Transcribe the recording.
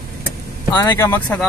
आने का मकसद।